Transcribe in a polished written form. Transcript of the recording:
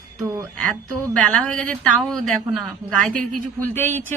তো এত বেলা হয়ে গেছে, তাও দেখো না গায়ে থেকে কিছু খুলতেই ইচ্ছে।